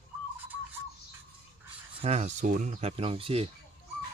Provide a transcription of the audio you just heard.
50 นะครับพี่น้อง FC